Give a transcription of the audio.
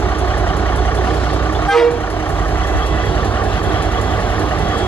(no speech)